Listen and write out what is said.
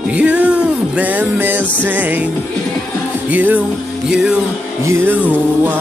You've been missing. You.